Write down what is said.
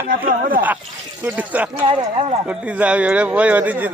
குட்டி சாமி, குட்டி சாமி எப்படியோ போய் வந்துச்சு.